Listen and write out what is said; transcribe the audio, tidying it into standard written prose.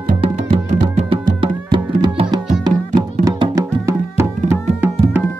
(no speech)